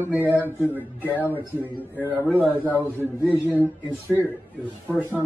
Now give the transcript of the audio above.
Me out into the galaxy, and I realized I was in vision in spirit. It was the first time.